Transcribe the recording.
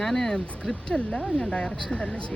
ഞാൻ സ്ക്രിപ്റ്റല്ല, ഞാൻ ഡയറക്ഷൻ തന്നെ.